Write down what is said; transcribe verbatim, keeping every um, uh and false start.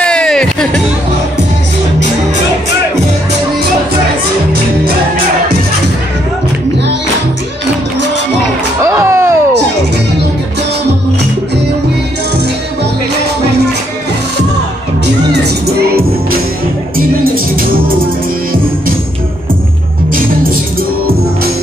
Oh!